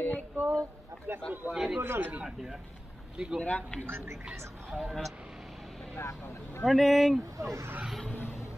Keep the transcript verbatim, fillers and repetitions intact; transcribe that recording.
Morning!